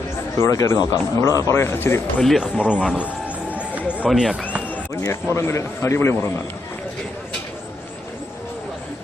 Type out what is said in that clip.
ഇവിടെ കയറി നോക്കാം. ഇവിടെ കുറേ ഇച്ചിരി വലിയ മുറങ്ങാണത്. കോനിയാക്ക് മുറങ്ങിൽ അടിപൊളി മുറങ്ങാണ്.